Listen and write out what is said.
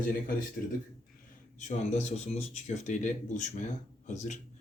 İyice karıştırdık. Şu anda sosumuz çiğ köfte ile buluşmaya hazır.